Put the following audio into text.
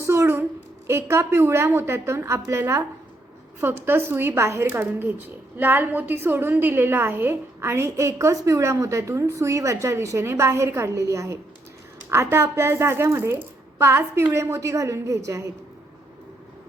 सोडून एका पिवळ्या मोत्यातून आपल्याला फक्त सुई बाहेर काढून घ्यायची आहे. लाल मोती सोडून दिलेला आहे आणि एकच पिवळ्या मोत्यातून सुई वरच्या दिशेने बाहेर काढलेली आहे. आता आपल्याला धाग्यामध्ये 5 पिवळे मोती घालून घ्यायचे आहेत.